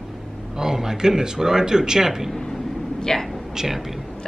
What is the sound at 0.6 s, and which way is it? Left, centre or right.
Speech, centre.